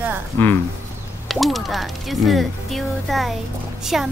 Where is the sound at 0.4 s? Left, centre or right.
Left.